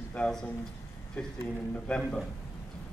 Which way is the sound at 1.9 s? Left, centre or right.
Centre.